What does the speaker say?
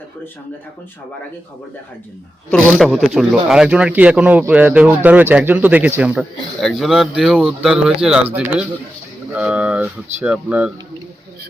করে সঙ্গে থাকুন সবার আগে খবর দেখার জন্য। 70 ঘন্টা হতে চললো, আর একজনের কি এখনো দেহ উদ্ধার হয়েছে? একজন তো দেখেছি আমরা। একজনের দেহ উদ্ধার হয়েছে রাজদীপের, আর হচ্ছে আপনার।